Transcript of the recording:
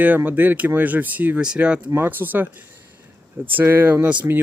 Модельки майже всі, весь ряд Максуса. Це у нас міні.